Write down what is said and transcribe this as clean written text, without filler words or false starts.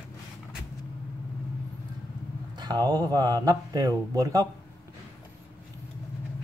Tháo và lắp đều bốn góc.